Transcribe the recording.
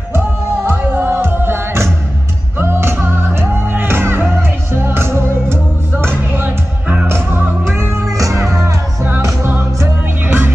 I want that. Go my head in place, I hope someone. How long will it last? How long till you?